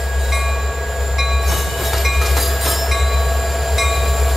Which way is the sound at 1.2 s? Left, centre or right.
Centre.